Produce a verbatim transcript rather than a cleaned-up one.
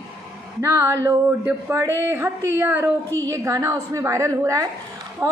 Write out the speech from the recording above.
ना लोड पड़े हथियारों की, ये गाना उसमें वायरल हो रहा है।